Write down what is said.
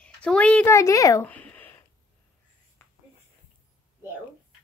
So what are you gonna do? No.